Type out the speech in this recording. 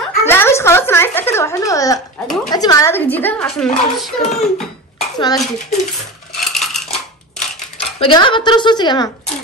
لا مش خلاص، أنا عايز اتاكد هو حلو ولا لا. هاتي معلقه جديدة عشان ما تحطش كده. هاتي معلقه جديدة يا جماعة، بطلوا صوت يا جماعة.